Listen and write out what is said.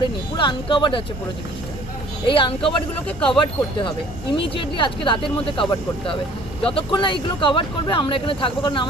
পুরো আনকাভার্ড আছে পুরো জিনিসটা। এই আনকাভার্ডগুলোকে কভার্ড করতে হবে ইমিডিয়েটলি, আজকে রাতের মধ্যে কভার করতে হবে। যতক্ষণ না এইগুলো কভার করবে আমরা এখানে থাকবো, কারণ।